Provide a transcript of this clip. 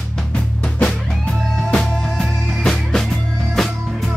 (no speech)